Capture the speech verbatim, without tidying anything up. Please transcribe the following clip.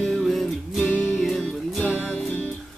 And me, and we're laughing.